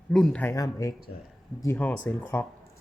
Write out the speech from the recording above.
รุ่น Triumph X ใช่ ยี่ห้อ Saint Croix.